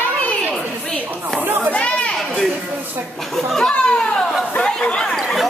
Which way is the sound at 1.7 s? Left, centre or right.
Left.